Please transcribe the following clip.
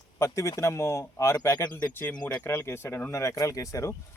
పత్తి విత్తనము 6 ప్యాకెట్లు తెచ్చి 3 ఎకరాలకు వేసాడు, 2.5 ఎకరాలకు వేశారు.